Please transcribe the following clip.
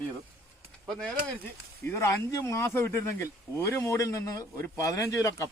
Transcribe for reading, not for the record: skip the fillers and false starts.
അപ്പൊ നേരെ തിരിച്ച് ഇതൊരു 5 മാസം ഇട്ടിരുന്നെങ്കിൽ ഒരു മൂടിൽ നിന്ന് ഒരു 15 കിലോ.